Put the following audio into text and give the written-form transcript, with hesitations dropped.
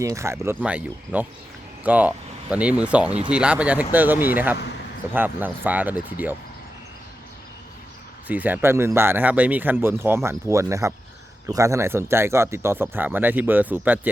ยังขายเป็นรถใหม่อยู่เนาะ ก็ตอนนี้มือ 2 อยู่ที่ร้านปัญญาแทรกเตอร์ก็มีนะครับ สภาพนางฟ้ากันเลยทีเดียว 480,000 บาทนะครับ ใบมีดขั้นบนพร้อมหันพวนนะครับ ลูกค้าท่านไหนสนใจก็ติดต่อสอบถามมาได้ที่เบอร์